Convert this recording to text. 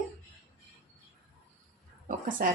ఒక్కసారి.